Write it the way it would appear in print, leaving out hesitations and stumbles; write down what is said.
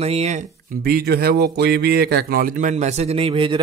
नहीं है, बी जो है वो कोई भी एक एक्नॉलेजमेंट मैसेज नहीं भेज रहा।